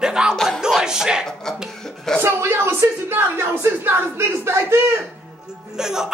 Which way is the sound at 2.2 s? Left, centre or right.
Right.